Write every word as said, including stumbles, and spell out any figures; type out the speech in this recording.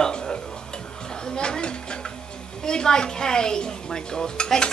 At the moment. Who'd like cake? Oh my god. Betty.